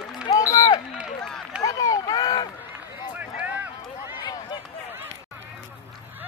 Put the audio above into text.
Come on back! Come on, man!